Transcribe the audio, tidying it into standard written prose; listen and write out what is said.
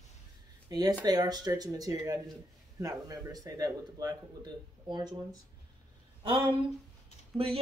And yes, they are stretchy material. I did not remember to say that with the black, with the orange ones. But yeah.